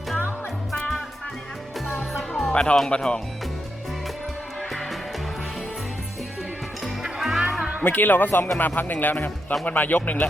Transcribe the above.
น้องเหมือนปลาอะไรนะปลาทอง ปลาทองปลาทอง เมื่อกี้เราก็ซ้อมกันมาพักหนึ่งแล้วนะครับ ซ้อมกันมายกหนึ่งแล้ว